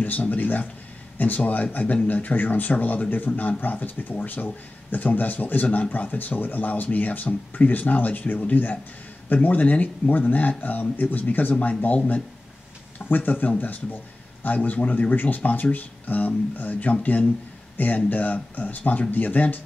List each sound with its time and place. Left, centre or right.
0.0 s speech: left
13.1 s speech: left